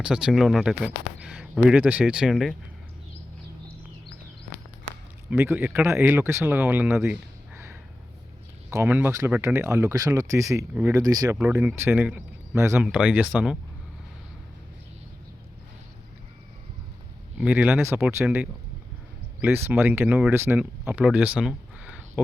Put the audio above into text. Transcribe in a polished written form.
సర్చింగ్లో ఉన్నట్టయితే వీడియో అయితే షేర్ చేయండి. మీకు ఎక్కడ ఏ లొకేషన్లో కావాలన్నది కామెంట్ బాక్స్లో పెట్టండి. ఆ లొకేషన్లో తీసి వీడియో తీసి అప్లోడింగ్ చేయడానికి మ్యాక్సిమం ట్రై చేస్తాను. మీరు ఇలానే సపోర్ట్ చేయండి ప్లీజ్. మరి ఇంకెన్నో వీడియోస్ నేను అప్లోడ్ చేస్తాను.